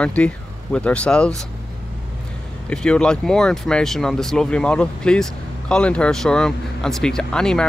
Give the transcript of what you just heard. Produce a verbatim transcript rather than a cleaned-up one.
Warranty with ourselves. If you would like more information on this lovely model, please call into our showroom and speak to any member.